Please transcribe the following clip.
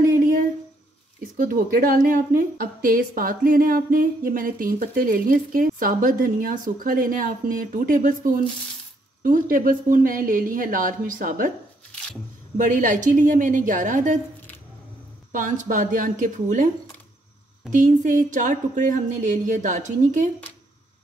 ले लिया है, इसको धो के डालना है आपने। अब तेज़ पात लेना है आपने, ये मैंने 3 पत्ते ले लिए इसके। साबुत धनिया सूखा लेना है आपने 2 टेबलस्पून। 2 टेबलस्पून मैंने ले ली है लाल मिर्च साबुत। बड़ी इलायची ली है मैंने 11 अदद। 5 बादियान के फूल हैं। 3 से 4 टुकड़े हमने ले लिए दालचीनी के।